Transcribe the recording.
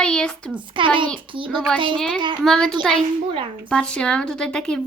Jest Z karetki, pani, no bo tutaj właśnie, jest taka, mamy tutaj, ambulans. Patrzcie, mamy tutaj takie